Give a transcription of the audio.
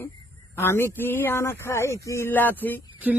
আমি কি আন খাই চিল্লাছি।